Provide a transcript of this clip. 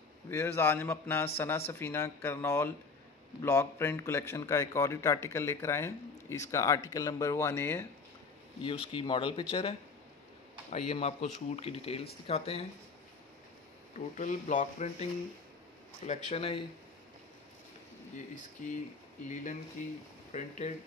Viewers, आज हम अपना सना Safina Kurnool block print collection का एक और आर्टिकल लेकर आए हैं। इसका article number 1A है। ये उसकी मॉडल पिक्चर है। आइए हम आपको सूट की डिटेल्स दिखाते हैं। Total block printing collection है ये। इसकी लीलन की प्रिंटेड।